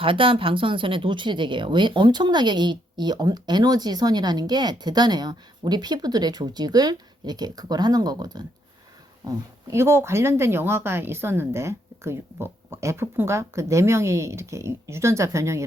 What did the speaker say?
과다한 방사선에 노출이 되게 해요. 왜 엄청나게 이 에너지선이라는 게 대단해요. 우리 피부들의 조직을 이렇게 그걸 하는 거거든. 이거 관련된 영화가 있었는데 그 뭐 F4인가 그 네 명이 이렇게 유전자 변형이.